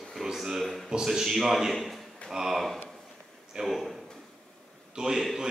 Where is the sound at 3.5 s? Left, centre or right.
Centre.